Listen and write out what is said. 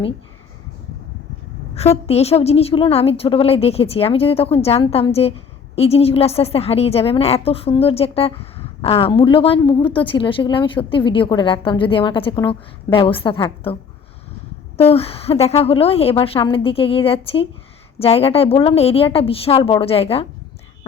সত্যি এসব জিনিসগুলো না আমি ছোটোবেলায় দেখেছি। আমি যদি তখন জানতাম যে এই জিনিসগুলো আস্তে আস্তে হারিয়ে যাবে, মানে এত সুন্দর যে একটা মূল্যবান মুহূর্ত ছিল, সেগুলো আমি সত্যি ভিডিও করে রাখতাম যদি আমার কাছে কোনো ব্যবস্থা থাকতো। তো দেখা হলো, এবার সামনের দিকে এগিয়ে যাচ্ছি। জায়গাটায় বললাম না, এরিয়াটা বিশাল বড় জায়গা।